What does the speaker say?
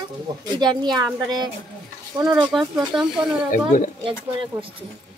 এটা নিয়ে আমরা 15 ঘর, প্রথম 15 ঘর একবারে করছি।